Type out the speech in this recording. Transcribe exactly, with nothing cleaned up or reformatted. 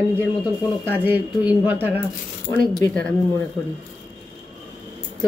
নিজের মতন কোনো কাজে একটু ইনভলভ থাকা অনেক বেটার আমি মনে করি। তো।